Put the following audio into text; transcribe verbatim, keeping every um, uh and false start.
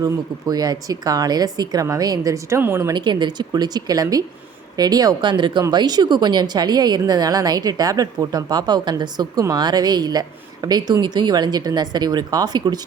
ரூமுக்கு போயாச்சு. காலையில் சீக்கிரமாகவே எந்திரிச்சிட்டோம். மூணு மணிக்கு எந்திரிச்சு குளித்து கிளம்பி ரெடியாக உட்காந்துருக்கோம். வைஷுக்கு கொஞ்சம் சளியாக இருந்ததுனால நைட்டு டேப்லெட் போட்டோம். பாப்பாவுக்கு அந்த சொக்கு மாறவே இல்லை. அப்படியே தூங்கி தூங்கி வளைஞ்சிட்டு இருந்தா. சரி, ஒரு காஃபி குடிச்சிட்டு.